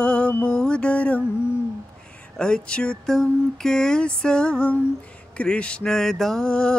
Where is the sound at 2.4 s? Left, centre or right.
Centre.